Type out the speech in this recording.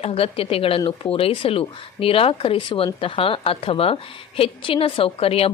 ಅಗತ್ಯತೆಗಳನ್ನು ಪೂರೈಸಲು ನಿರಾಕರಿಸುವಂತಹ ಅಥವಾ ಹೆಚ್ಚಿನ ಸೌಕರ್ಯ.